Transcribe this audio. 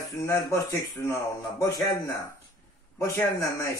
Gəlsinlər, baş çəksinlər ondan. Boş əllə. Boş əllə mən.